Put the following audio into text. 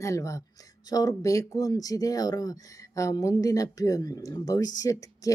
ಅಲ್ವಾ? ಸೊ ಅವ್ರಿಗೆ ಬೇಕು ಅನಿಸಿದೆ, ಅವರ ಮುಂದಿನ ಭವಿಷ್ಯಕ್ಕೆ.